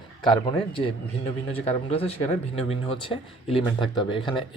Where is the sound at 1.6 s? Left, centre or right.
Left.